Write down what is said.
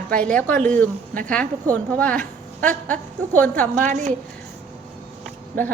ไปแล้วก็ลืมนะคะ ทุกคนเพราะว่า ทุกคนธรรมะนี่ นะคะ